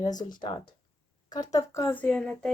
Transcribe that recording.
Результат. Карта вказує на те,